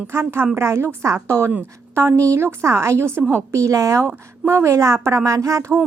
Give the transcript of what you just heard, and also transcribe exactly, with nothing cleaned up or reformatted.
ขั้นทำร้ายลูกสาวตน ตอนนี้ลูกสาวอายุ สิบหก ปีแล้ว เมื่อเวลาประมาณห้าทุ่ม